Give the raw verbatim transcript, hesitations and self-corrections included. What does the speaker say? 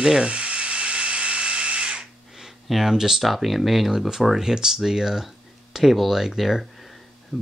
There. And I'm just stopping it manually before it hits the uh, table leg there.